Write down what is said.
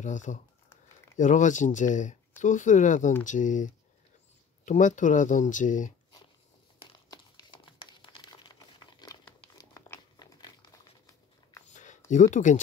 라서 여러가지 이제 소스라든지 토마토라든지 이것도 괜찮.